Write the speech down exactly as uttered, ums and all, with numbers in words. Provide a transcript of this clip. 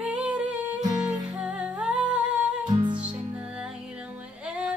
Pretty eyes, shine the light on whatever.